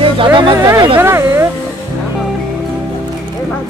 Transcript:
ज्यादा मत।